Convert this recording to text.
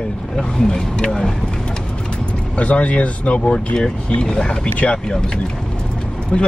Oh my god. As long as he has his snowboard gear, he is a happy chappy, obviously. Which